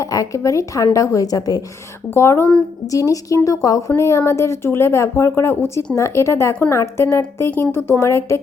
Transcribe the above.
একেবারেই ঠান্ডা হয়ে যাবে। গরম জিনিস কিন্তু কখনোই আমাদের চুলে ব্যবহার করা উচিত না। এটা দেখো, নাড়তে নাড়তেই কিন্তু তোমার একটা